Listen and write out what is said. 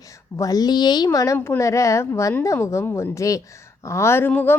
வள்ளியை மனம் புணர வந்த முகம் ஒன்றே. ஆறுமுகம்.